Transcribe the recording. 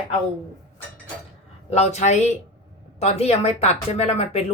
เอา เราใช้ ตอนที่ยังไม่ตัดใช่ไหมแล้วมันเป็น